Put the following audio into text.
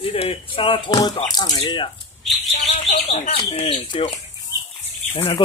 彼个沙拉土的大桶的彼啊。沙拉土大桶。欸，对。咱。